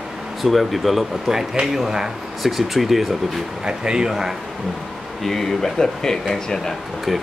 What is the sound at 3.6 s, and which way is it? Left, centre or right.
Speech, right.